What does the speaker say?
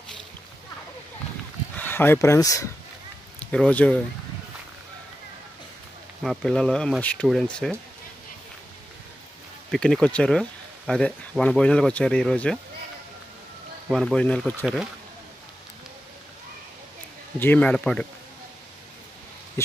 Hi friends, ఈరోజు మా పిల్లలు, మా స్టూడెంట్స్ పిక్నిక్ వచ్చారు. అదే వనభోజనాలకు వచ్చారు. ఈరోజు వనభోజనాలకు వచ్చారు. జి మేడపాడు.